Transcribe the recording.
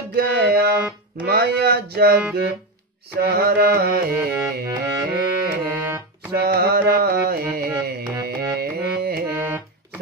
गया माया जग सारा ए, सारा ए।